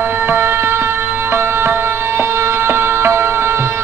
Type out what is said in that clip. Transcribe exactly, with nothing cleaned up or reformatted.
(no speech)